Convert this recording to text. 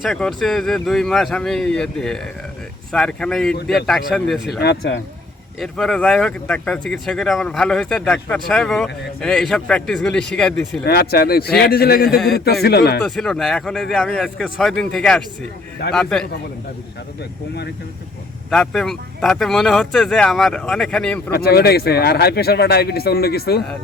চিকিৎসা করছে যে 2 মাস আমি ইয়ে দিয়ে চারখানা ইট দিয়ে টাকশান দিয়েছিলাম। এরপরে যাই হোক, ডাক্তার চিকিৎসা করে আমার ভালো হয়েছে। ডাক্তার সাহেবও এইসব প্র্যাকটিসগুলি শিখাই দিয়েছিলেন। আচ্ছা, শিখা দিয়েছিল কিন্তু গুরুত্ব ছিল না। গুরুত্ব ছিল না। এখন এই যে আমি আজকে 6 দিন থেকে আসছি, তাতে তাতে তাতে মনে হচ্ছে যে আমার অনেকখানি ইমপ্রুভ। আচ্ছা, ওটা গেছে। আর হাই প্রেশার বা ডায়াবেটিস অন্য কিছু?